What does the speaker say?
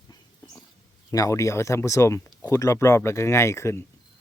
เหงาเดียวท่านผู้ชม ขุดรอบๆ แล้วก็ไง่ขึ้น